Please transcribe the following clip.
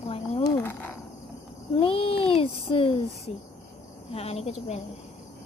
ไว้ นี่สื่อสิ อันนี้ก็จะเป็น